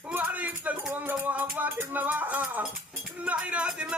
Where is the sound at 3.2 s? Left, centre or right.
Right.